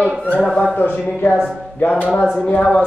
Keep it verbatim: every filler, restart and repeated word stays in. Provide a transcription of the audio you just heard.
این بکتاشینی که از گندنه است، اینی.